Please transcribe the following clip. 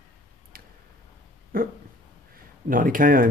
Oh, 90k.